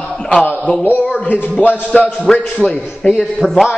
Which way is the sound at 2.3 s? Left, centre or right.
Centre.